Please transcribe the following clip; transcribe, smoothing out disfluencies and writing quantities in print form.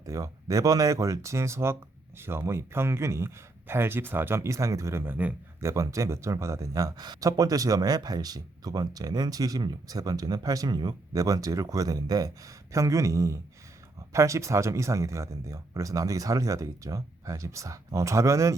돼요. 네 번에 걸친 수학 시험의 평균이 84점 이상이 되려면은 네 번째 몇 점을 받아야 되냐? 첫 번째 시험에 80, 두 번째는 76, 세 번째는 86, 네 번째를 구해야 되는데 평균이 84점 이상이 돼야 된대요. 그래서 나누기 4를 해야 되겠죠. 84. 좌변은